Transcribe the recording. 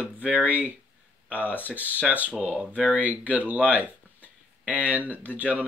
A very successful, a very good life. And the gentleman